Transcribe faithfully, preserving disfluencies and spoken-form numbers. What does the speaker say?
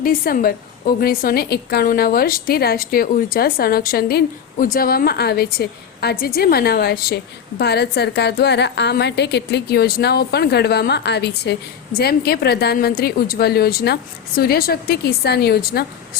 December ઓગણીસો ને એકાણુંના વર્ષથી રાષ્ટ્રીય ઉર્જા સંરક્ષણ દિન ઉજવવામાં આવે છે. આજે જે મનાવાશે. ભારત સરકાર દ્વારા આ માટે કેટલીક યોજનાઓ પણ ઘડવામાં આવી છે, જેમ કે પ્રધાનમંત્રી ઉજ્જવલ યોજના, સૂર્યશક્તિ કિસાન યોજના.